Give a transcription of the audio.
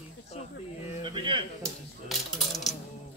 Begin.